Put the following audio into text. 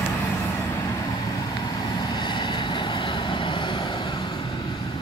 (no speech)